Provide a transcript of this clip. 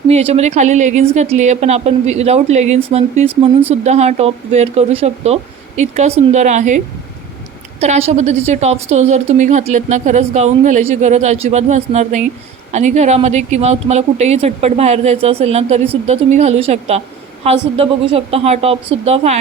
मी याच्यामध्ये खाली लेगिन्स घातली आहे, पण आपण without leggings one piece म्हणून सुद्धा हा टॉप वेअर करू शकतो, इतका सुंदर आहे. तर अशा पद्धतीचे टॉप्स तो जर तुम्ही घातलेत ना, खरंच गाऊन घालायची गरज अजिबात भासणार नाही. आणि घरामध्ये किंवा तुम्हाला कुठेही झटपट बाहेर जायचं असेल ना, तरीसुद्धा तुम्ही घालू शकता. हा सुद्धा बघू शकता, हा टॉपसुद्धा.